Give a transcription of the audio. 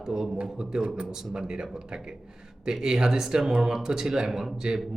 ও মুখ হতে অন্য মুসলমান নিরাপদ থাকে। তো এই হাদিসটার মর্মার্থ ছিল এমন যে